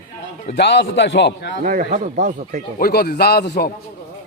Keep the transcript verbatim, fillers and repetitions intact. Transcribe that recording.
যা আছে তাই সব। না, হাতত বাউস থেকে। ওই কথা যা আছে সব।